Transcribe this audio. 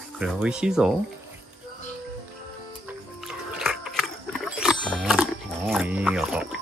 これは美味しいぞ。おー、いい音。